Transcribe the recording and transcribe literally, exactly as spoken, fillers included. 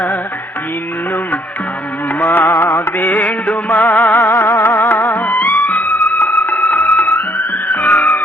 இன்னும் அம்மா வேண்டுமா?